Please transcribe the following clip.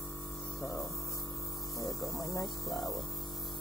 So there you go, my nice flower.